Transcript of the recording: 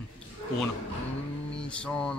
Uno. Mi sono.